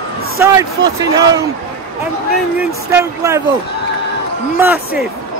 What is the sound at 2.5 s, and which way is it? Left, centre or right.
Speech, centre.